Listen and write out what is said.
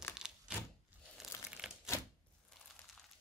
(no speech)